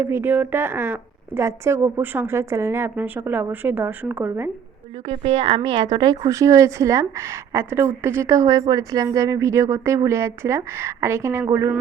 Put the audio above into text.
ভিডিওটা যাচ্ছে গোপুর সংসার চ্যানেলে, আপনারা সকলে অবশ্যই দর্শন করবেন। গোলুকে পেয়ে আমি এতটাই খুশি হয়েছিলাম, এতটা উত্তেজিত হয়ে পড়েছিলাম যে আমি ভিডিও করতেই ভুলে যাচ্ছিলাম। আর এখানে গোলুর।